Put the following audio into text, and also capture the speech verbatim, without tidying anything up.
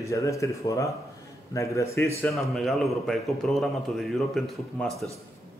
Για δεύτερη φορά να εγκριθεί σε ένα μεγάλο ευρωπαϊκό πρόγραμμα, το The European Food Masters.